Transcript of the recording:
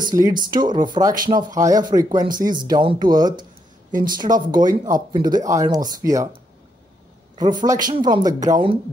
This leads to refraction of higher frequencies down to earth instead of going up into the ionosphere. Reflection from the ground